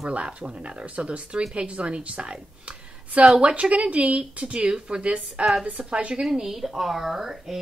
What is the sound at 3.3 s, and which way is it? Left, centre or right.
Speech, right.